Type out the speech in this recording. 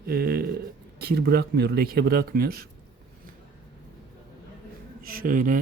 Kir bırakmıyor, leke bırakmıyor. Şöyle.